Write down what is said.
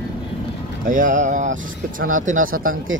Kaya suspetsa natin nasa tangke.